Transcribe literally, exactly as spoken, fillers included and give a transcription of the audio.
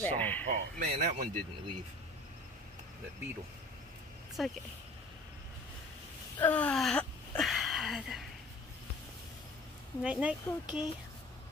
Song. Oh man, that one didn't leave. That beetle. It's okay. Uh, night night, Cookie.